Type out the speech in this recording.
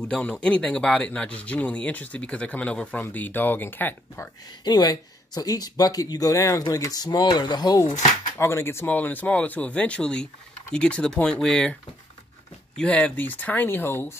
Who don't know anything about it and are just genuinely interested because they're coming over from the dog and cat part. Anyway, so each bucket you go down is going to get smaller. The holes are going to get smaller and smaller till eventually you get to the point where you have these tiny holes.